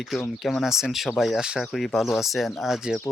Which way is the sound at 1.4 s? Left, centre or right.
Centre.